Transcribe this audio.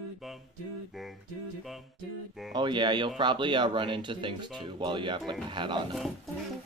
Oh yeah, you'll probably run into things too while you have like a hat on.